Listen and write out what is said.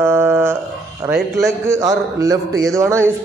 Right leg R left எது வேணால் use.